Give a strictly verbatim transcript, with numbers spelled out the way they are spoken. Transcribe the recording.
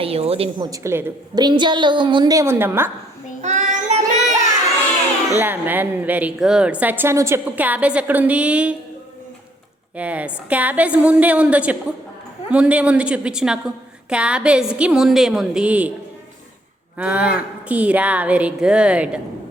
అయ్యో, దీనికి ముచ్చుకలేదు. Brinjal ముందేముందమ్మా? Lemon. Very good. సచ్చా, నువ్వు చెప్పు, క్యాబేజ్ ఎక్కడుంది? ఎస్, క్యాబేజ్ ముందేముందో చెప్పు. ముందేముంది చూపించు నాకు. క్యాబేజ్కి ముందేముంది? కీరా. Very good.